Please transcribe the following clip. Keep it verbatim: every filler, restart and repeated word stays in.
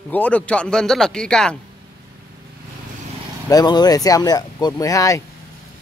Gỗ được chọn vân rất là kỹ càng. Đây mọi người có thể xem đây ạ, cột mười hai.